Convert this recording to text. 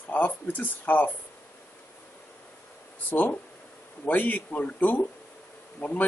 Half, which is half. So y equal to 1.